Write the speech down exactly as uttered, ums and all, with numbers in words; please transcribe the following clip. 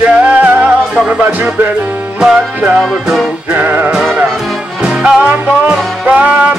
Gal, talking about you, Betty, my calico gal. Now, I'm gonna buy.